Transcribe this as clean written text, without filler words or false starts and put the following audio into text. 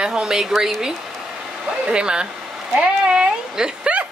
Homemade gravy. Hey, ma. Hey.